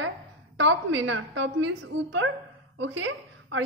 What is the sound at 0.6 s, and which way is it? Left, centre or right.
A woman's voice, right.